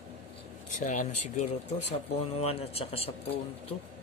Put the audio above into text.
Sa ano siguro to, sa phone 1 at saka sa phone 2.